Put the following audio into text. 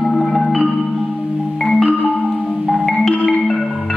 (no speech)